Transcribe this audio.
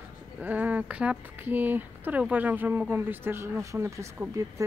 Klapki, które uważam, że mogą być też noszone przez kobiety.